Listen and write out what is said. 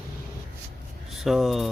So.